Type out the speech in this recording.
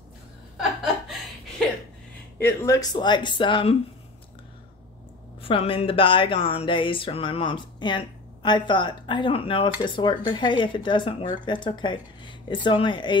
It looks like some from in the bygone days from my mom's. And I thought, I don't know if this will work, but hey, if it doesn't work, that's okay. It's only